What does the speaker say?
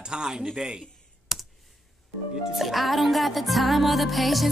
Time today. Get your shit out. I don't got the time or the patience.